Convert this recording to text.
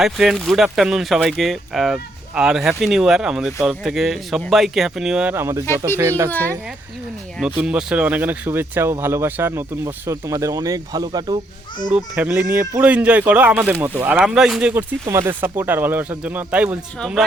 Hi friend, good afternoon সবাইকে, আর happy new year আমাদের তরফ থেকে সবাইকে। Happy new year আমাদের যত ফ্রেন্ড আছে, নতুন বছরে অনেক অনেক শুভেচ্ছা ও ভালোবাসা। নতুন বছর তোমাদের অনেক ভালো কাটুক, পুরো ফ্যামিলি নিয়ে পুরো এনজয় করো আমাদের মতো, আর আমরা এনজয় করছি তোমাদের সাপোর্ট আর ভালোবাসার জন্য। তাই বলছি তোমরা।